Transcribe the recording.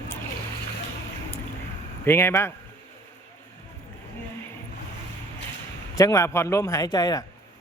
เป็นไงบ้าง จังหวะผ่อนลมหายใจล่ะ